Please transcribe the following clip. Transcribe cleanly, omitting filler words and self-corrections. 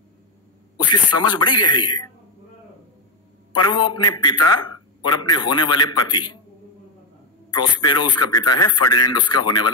उसकी समझ बड़ी गहरी है, पर वो अपने पिता और अपने होने वाले पति, प्रोस्पेरो उसका पिता है, फर्डिनेंड उसका होने वाला।